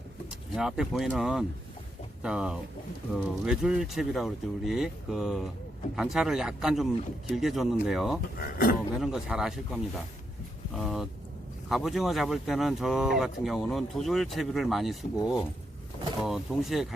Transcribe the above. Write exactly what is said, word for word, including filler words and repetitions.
예, 앞에 보이는 자, 어, 외줄채비라고 그러죠. 우리 그 단차를 약간 좀 길게 줬는데요. 어, 매는 거 잘 아실 겁니다. 어, 갑오징어 잡을 때는 저 같은 경우는 두 줄 채비를 많이 쓰고 어, 동시에.